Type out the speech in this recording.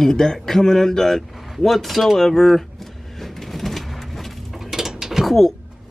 Need that coming undone whatsoever. Cool.